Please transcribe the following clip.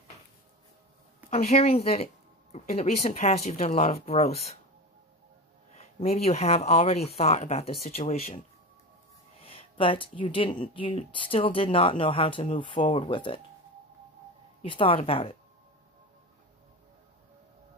I'm hearing that in the recent past you've done a lot of growth. Maybe you have already thought about this situation, but you still did not know how to move forward with it. You've thought about it.